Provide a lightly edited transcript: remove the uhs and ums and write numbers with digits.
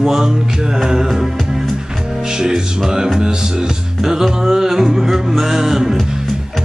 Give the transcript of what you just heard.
One can. She's my missus and I'm her man.